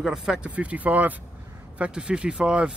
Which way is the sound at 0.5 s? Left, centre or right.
Right.